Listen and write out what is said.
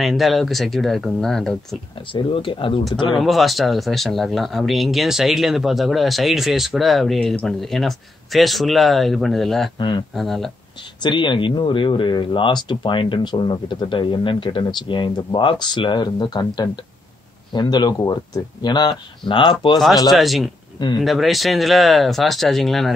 எந்த அளவுக்கு செக்யூர்டாக இருக்குன்னு தான் டவுட்ஃபுல். சரி, ஓகே, அது விட்டு. ஆனால் ரொம்ப ஃபாஸ்ட் ஆகுது ஃபேஸ் அன்லாக்லாம். அப்படி எங்கேருந்து சைட்லேருந்து பார்த்தா கூட சைடு ஃபேஸ் கூட அப்படியே இது பண்ணுது. ஏன்னா ஃபேஸ் ஃபுல்லாக இது பண்ணுதுல்ல, அதனால. சரி, எனக்கு இன்னும் ஒரே ஒரு லாஸ்ட் பாயிண்ட்னு சொல்லணும் கிட்டத்தட்ட. என்னன்னு கேட்டேன்னு வச்சுக்கேன், இந்த பாக்ஸ்ல இருந்த கண்டென்ட் எந்த அளவுக்கு ஒர்த்து? ஏன்னா நான் பர்சனலா ஃபாஸ்ட் சார்ஜிங், இந்த ப்ரைஸ் ரேஞ்சில் ஃபாஸ்ட் சார்ஜிங்லாம்.